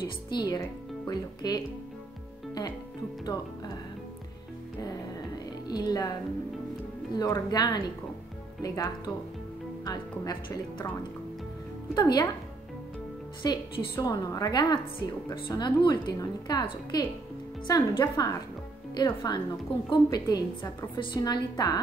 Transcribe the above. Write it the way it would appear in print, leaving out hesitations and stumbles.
Gestire quello che è tutto l'organico legato al commercio elettronico. Tuttavia, se ci sono ragazzi o persone adulte in ogni caso che sanno già farlo e lo fanno con competenza, professionalità,